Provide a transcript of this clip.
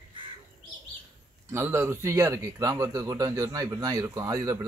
நல்ல ருசியாக இருக்குது. கிராமத்து கூட்டாஞ்சோறுனா இப்படி தான் இருக்கும். ஆதியில் இப்படி.